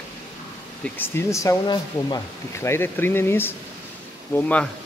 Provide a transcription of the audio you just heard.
Textilsauna, wo man bekleidet drinnen ist, wo man